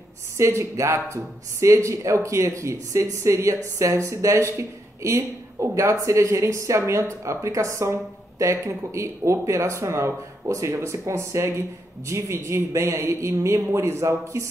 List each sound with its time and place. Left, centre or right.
0.4 s speech: right